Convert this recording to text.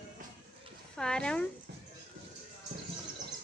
Form.